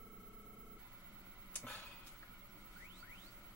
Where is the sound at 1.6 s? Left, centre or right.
Left.